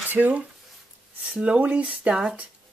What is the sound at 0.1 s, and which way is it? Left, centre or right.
Speech, right.